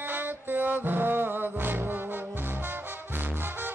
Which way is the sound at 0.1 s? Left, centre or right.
Right.